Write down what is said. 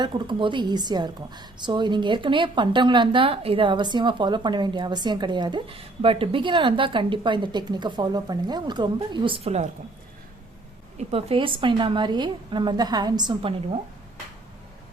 கொடுக்கும்போது ஈஸியாக இருக்கும். ஸோ நீங்கள் ஏற்கனவே பண்ணுறவங்களா இருந்தால் இதை அவசியமாக ஃபாலோ பண்ண வேண்டிய அவசியம் கிடையாது. பட் பிகினர் இருந்தால் கண்டிப்பாக இந்த டெக்னிக்கை ஃபாலோ பண்ணுங்கள், உங்களுக்கு ரொம்ப யூஸ்ஃபுல்லாக இருக்கும். இப்போ ஃபேஸ் பண்ணின மாதிரியே நம்ம வந்து ஹேண்ட்ஸும் பண்ணிவிடுவோம்.